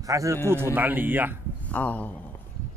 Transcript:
还是故土难离呀。哦。